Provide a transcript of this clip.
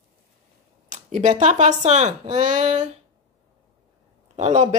E better pass am, eh? Lolo.